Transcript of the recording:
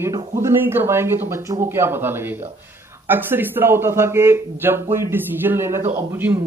खुद नहीं करवाएंगे तो बच्चों को क्या पता लगेगा। अक्सर इस तरह होता था कि जब कोई डिसीजन लेना है तो अब्बू जी।